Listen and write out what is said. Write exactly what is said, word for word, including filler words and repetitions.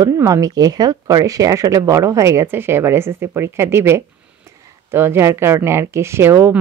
মামিকে help করে। সে আসলে বড় হয়ে গেছে, সে এবার এসএসসি পরীক্ষা দিবে, তো যার কারণে আর কি সেও।